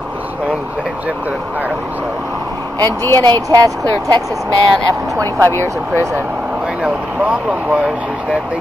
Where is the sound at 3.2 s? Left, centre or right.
Right.